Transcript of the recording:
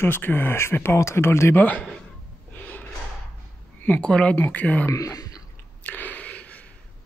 Chose que je ne vais pas rentrer dans le débat. Donc voilà, donc.